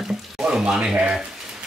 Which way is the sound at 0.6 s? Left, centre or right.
Centre.